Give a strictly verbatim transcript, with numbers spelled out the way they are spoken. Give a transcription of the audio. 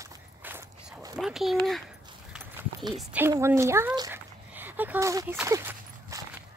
So we're walking. He's tangling me up, like always.